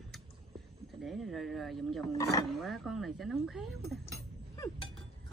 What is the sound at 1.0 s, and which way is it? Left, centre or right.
Speech, centre.